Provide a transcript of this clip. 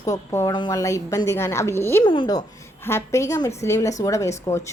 వేసుకోకపోవడం వల్ల ఇబ్బంది కానీ అవి ఏమి ఉండవు. హ్యాపీగా మీరు స్లీవ్లెస్ కూడా వేసుకోవచ్చు.